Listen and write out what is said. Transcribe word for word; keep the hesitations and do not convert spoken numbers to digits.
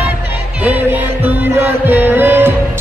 Qué bien duro te ve.